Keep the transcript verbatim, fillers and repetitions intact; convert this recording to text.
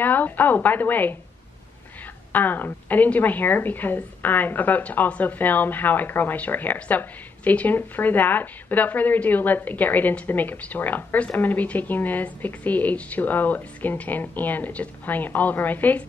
Oh, by the way, um, I didn't do my hair because I'm about to also film how I curl my short hair. So stay tuned for that. Without further ado, let's get right into the makeup tutorial. First, I'm gonna be taking this Pixi H two O Skin Tint and just applying it all over my face.